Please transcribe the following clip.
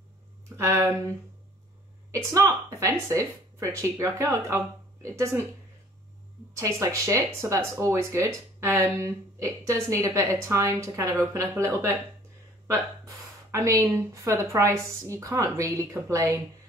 It's not offensive for a cheap Rioja. It doesn't taste like shit, so that's always good. It does need a bit of time to kind of open up a little bit, but I mean, for the price, you can't really complain.